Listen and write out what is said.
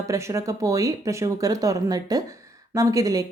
പ്രഷറൊക്കെ പോയി pressure cooker തുറന്നിട്ട് നമുക്കിതിലേക്ക്